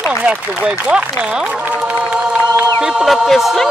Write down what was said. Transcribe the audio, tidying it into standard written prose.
Don't have to wake up now. People up there singing.